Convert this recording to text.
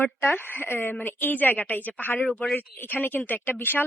মানে এই জায়গাটা, এই যে পাহাড়ের উপরে, এখানে কিন্তু একটা বিশাল।